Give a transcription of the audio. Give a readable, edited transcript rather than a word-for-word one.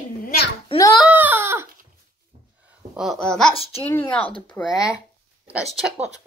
Now. No! Well, that's Junior out of the prayer. Let's check what's